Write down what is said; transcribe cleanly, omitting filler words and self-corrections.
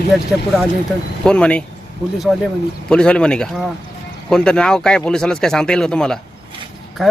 गेटच्या पुढे आले तर. कोण म्हणे? पोलीसवाले म्हणे. पोलीसवाले म्हणे का? हा. कोणतं नाव काय पोलिसालाच काय सांगता येईल का तुम्हाला? काय?